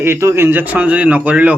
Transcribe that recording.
এইটো ইনজেকশ্যন যদি নকৰিলে।